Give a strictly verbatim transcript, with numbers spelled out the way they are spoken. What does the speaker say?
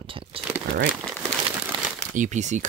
Content. All right. U P C.